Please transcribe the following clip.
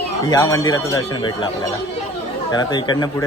या मंदिराचं दर्शन भेटलं आपल्याला. तर आता इकडनं पुढे.